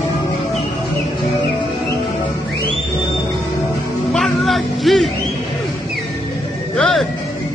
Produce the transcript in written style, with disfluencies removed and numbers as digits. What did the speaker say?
Man like G. Hey.